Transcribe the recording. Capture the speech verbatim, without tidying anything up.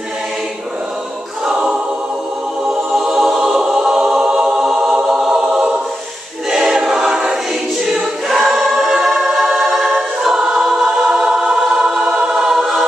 May grow cold. There are things you can't find.